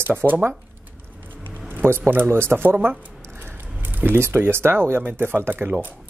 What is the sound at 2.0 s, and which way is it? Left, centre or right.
Speech, right.